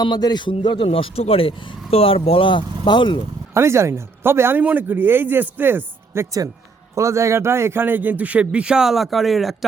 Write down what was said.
আমাদের এই সৌন্দর্য নষ্ট করে তো আর বলা বাহুল্য, আমি জানি না। তবে আমি মনে করি এই যে স্পেস দেখছেন, খোলা জায়গাটা, এখানে কিন্তু সে বিশাল আকারের একটা।